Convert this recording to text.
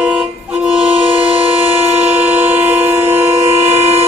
(no speech)